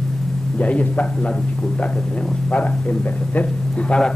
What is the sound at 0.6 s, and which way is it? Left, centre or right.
Speech, left.